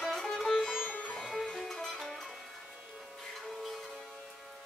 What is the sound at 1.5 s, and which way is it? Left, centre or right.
Music, centre.